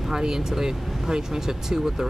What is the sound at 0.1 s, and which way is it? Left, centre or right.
Speech, centre.